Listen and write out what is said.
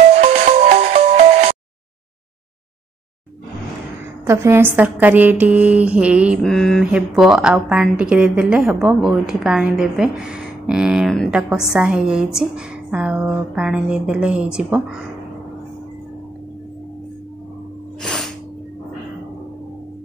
ତ ଫ୍ରେଣ୍ଡସ୍, ତରକାରୀ ଏଇଠି ହେବ, ଆଉ ପାଣି ଟିକେ ଦେଇଦେଲେ ହେବ। ବୋଉ ଏଠି ପାଣି ଦେବେ। ଏଟା କଷା ହେଇଯାଇଛି, ଆଉ ପାଣି ଦେଇଦେଲେ ହେଇଯିବ।